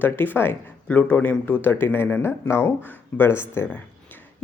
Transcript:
35, plutonium 239ನ್ನು ನಾವು ಬಳಸ್ತೇವೆ.